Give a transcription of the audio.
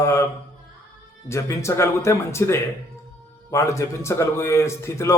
జపించగలిగితే మంచిదే. వాళ్ళు జపించగలిగే స్థితిలో.